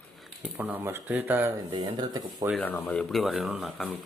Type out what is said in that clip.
இப்போ நம்ம ஸ்ட்ரெயிட்டாக இந்த எந்திரத்துக்கு போயிடலாம். நம்ம எப்படி வரையணும்னு நான் காமிக்கிறேன்.